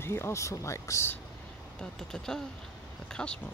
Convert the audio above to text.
He also likes a Cosmo.